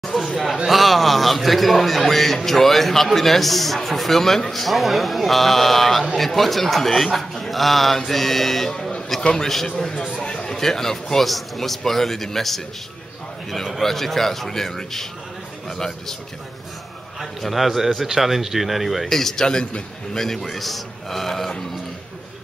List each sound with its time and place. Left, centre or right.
0.3 s a man's voice: centre
17.2 s a man's voice: centre
19.0 s speech: centre
19.4 s a man's voice: centre
20.2 s a man's voice: centre